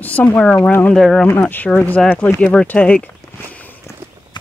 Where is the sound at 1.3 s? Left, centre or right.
Left.